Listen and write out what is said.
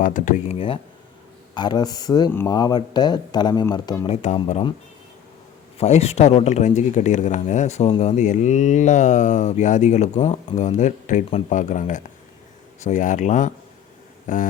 பார்த்துட்ருக்கீங்க. அரசு மாவட்ட தலைமை மருத்துவமனை தாம்பரம். 5 ஸ்டார் ஹோட்டல் ரேஞ்சுக்கு கட்டியிருக்கிறாங்க. ஸோ அங்கே வந்து எல்லா வியாதிகளுக்கும் அங்கே வந்து ட்ரீட்மெண்ட் பார்க்குறாங்க. ஸோ யாரெல்லாம்.